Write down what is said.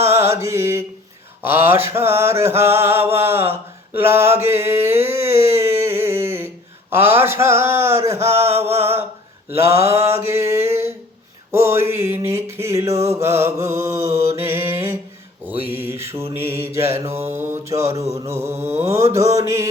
আজি আশার হাওয়া লাগে, আশার হাওয়া লাগে। ওই নিখিল গগনে ওই শুনি যেন চরণ ধ্বনি।